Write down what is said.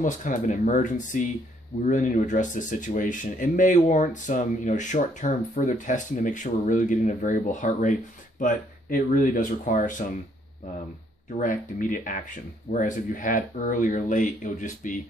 Almost kind of an emergency. We really need to address this situation. It may warrant some, short-term further testing to make sure we're really getting a variable heart rate, but it really does require some direct, immediate action. Whereas if you had early or late, it would just be